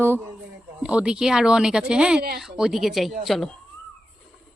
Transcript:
ওদিকে আরো অনেক আছে, হ্যাঁ ওইদিকে যাই চলো।